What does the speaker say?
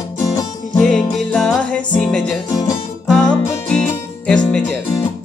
ये गिला है सी मेजर, आपकी एफ मेजर।